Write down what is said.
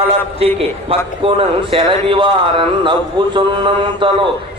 లబ్ధికి పక్కున సెలవివారన్ నవ్వుచున్నంతలో.